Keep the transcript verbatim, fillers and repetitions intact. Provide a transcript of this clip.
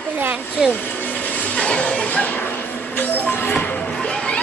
Balance.